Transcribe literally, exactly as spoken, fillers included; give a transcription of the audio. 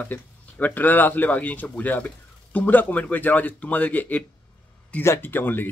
এবার ট্রেলার আসলে বাকি জিনিসটা বোঝা যাবে। তোমরা কমেন্ট করে জানাও যে তোমাদেরকে এর টিজারটি কেমন লেগেছে।